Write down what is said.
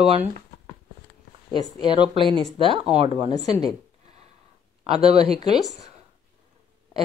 One? Yes, aeroplane is the odd one, isn't it? Other vehicles,